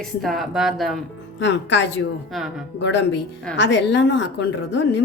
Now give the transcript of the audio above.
ಪಿಸ್ತಾ, ಬಾದಾಮ್, ಹಾಂ, ಕಾಜು, ಗೋಡಂಬಿ ಅದೆಲ್ಲನೂ ಹಾಕೊಂಡಿರೋದು.